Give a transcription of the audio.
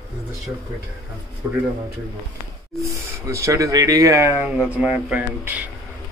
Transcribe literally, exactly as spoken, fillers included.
This is the shirt bit. I've put it on actually now. The shirt is ready and that's my pant.